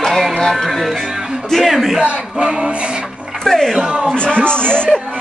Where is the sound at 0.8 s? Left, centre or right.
Centre.